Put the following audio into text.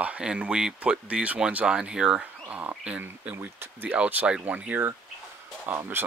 And we put these ones on here, and we the outside one here. There's